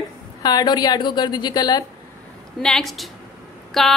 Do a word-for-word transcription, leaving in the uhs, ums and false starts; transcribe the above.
Hard और yard को कर दीजिए कलर। नेक्स्ट।